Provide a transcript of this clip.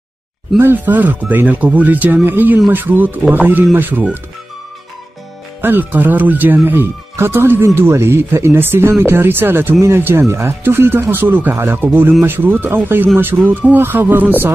ما الفرق بين القبول الجامعي المشروط وغير المشروط؟ القرار الجامعي. كطالب دولي فإن استلامك رسالة من الجامعة تفيد حصولك على قبول مشروط أو غير مشروط هو خبر.